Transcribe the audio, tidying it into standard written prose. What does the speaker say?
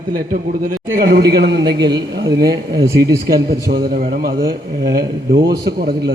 ഏറ്റവും കൂടുതൽ കണ്ടുപിടിക്കണമെന്നുണ്ടെങ്കിൽ അതിന് CT scan പരിശോധന വേണം. അത് ഡോസ് കുറഞ്ഞില്ല.